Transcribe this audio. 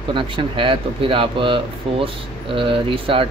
Connection है तो फिर आप फोर्स रीस्टार्ट।